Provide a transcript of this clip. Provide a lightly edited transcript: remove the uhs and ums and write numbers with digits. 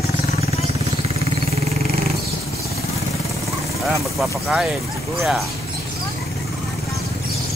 Ah, magpapakain si Kuya.